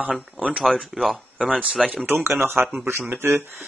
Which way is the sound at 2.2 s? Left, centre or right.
Right.